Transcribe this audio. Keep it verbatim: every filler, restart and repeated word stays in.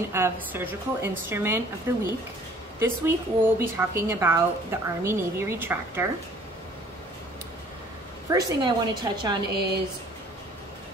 Of Surgical Instrument of the Week. This week we'll be talking about the Army Navy Retractor. First thing I want to touch on is